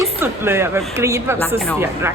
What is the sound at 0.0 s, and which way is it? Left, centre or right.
A woman's voice, centre.